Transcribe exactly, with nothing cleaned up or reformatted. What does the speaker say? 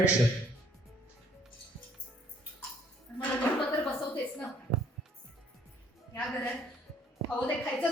पण मला गप्प तर बसवतेस ना. या घरात हवं ते खायचं.